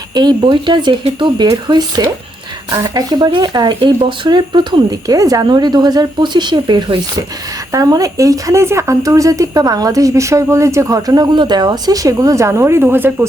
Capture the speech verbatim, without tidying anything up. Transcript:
এই বইটা যেহেতু বের হয়েছে একেবারে এই বছরের প্রথম দিকে, জানুয়ারি দু হাজার পঁচিশে বের হয়েছে, তার মানে এইখানে যে আন্তর্জাতিক বা বাংলাদেশ বিষয় বলে যে ঘটনাগুলো দেওয়া আছে সেগুলো জানুয়ারি দু হাজার।